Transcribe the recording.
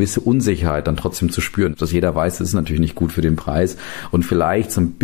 Gewisse Unsicherheit dann trotzdem zu spüren, dass jeder weiß, das ist natürlich nicht gut für den Preis und vielleicht so ein